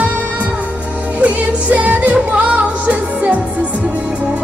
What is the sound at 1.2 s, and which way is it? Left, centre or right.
Music, right.